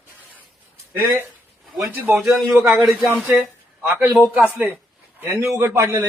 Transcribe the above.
हे वंचित बहुजन युवक आघाडीचे आमचे आकाश भाऊ कासले यांनी उघड पाडलेलं आहे.